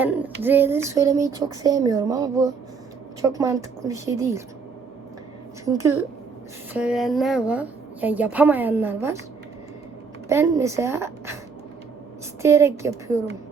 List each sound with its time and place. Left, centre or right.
0.0 s a sound: centre
0.4 s a woman's voice: centre
5.6 s a woman's voice: centre
10.2 s speech: centre
12.4 s speech: centre